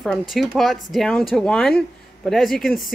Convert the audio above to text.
From 2 pots down to 1, but as you can see,